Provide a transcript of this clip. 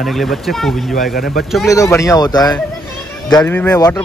के लिए बच्चे खूब इंजॉय कर रहे हैं। बच्चों के लिए तो बढ़िया होता है गर्मी में वाटर।